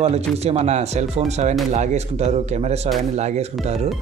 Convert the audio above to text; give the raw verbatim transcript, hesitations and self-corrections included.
వాళ్ళు చూస్తే మన సెల్ ఫోన్స్ అవన్నీ లాగేసుకుంటారు, కెమెరాస్ అవన్నీ లాగేసుకుంటారు.